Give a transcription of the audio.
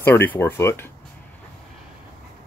34 foot.